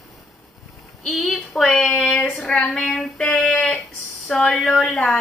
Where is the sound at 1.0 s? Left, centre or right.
Centre.